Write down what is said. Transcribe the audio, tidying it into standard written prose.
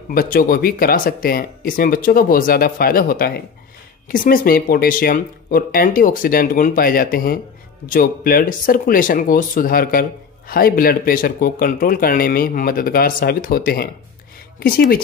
बच्चों को भी करा सकते हैं। इसमें बच्चों का बहुत ज़्यादा फायदा होता है। किशमिश में पोटेशियम और एंटीऑक्सीडेंट गुण पाए जाते हैं, जो ब्लड सर्कुलेशन को सुधार कर high blood pressure को कंट्रोल करने में मददगार साबित होते हैं। किसी भी।